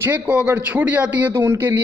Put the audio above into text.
को अगर छूट जाती है तो उनके लिए।